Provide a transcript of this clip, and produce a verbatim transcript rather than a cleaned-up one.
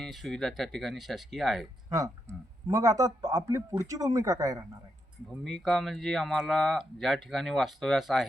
सुविधा त्या ठिकाणी शासकीय आहेत. मग आता आपली पुढची भूमिका काय राहणार आहे? भूमिका म्हणजे आम्हाला ज्या ठिकाणी वास्तव्यास आहे.